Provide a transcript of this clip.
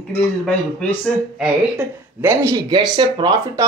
Increased by rupees 8. Then he gets a profit.